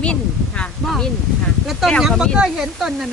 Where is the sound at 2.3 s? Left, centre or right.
Centre.